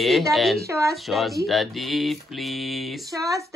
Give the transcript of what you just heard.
Daddy, show us Show us Daddy. Daddy, please. Show us.